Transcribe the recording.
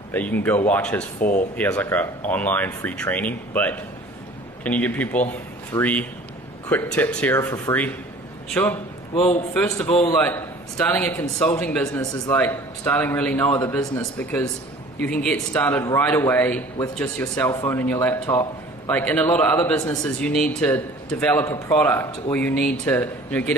That you can go watch his full, he has like a online free training, but can you give people 3 quick tips here for free? Sure. Well, first of all, like starting a consulting business is like starting really no other business, because you can get started right away with just your cell phone and your laptop. Like in a lot of other businesses, you need to develop a product or you need to, get